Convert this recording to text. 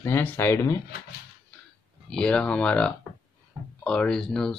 हैं साइड में। ये रहा हमारा ओरिजिनल।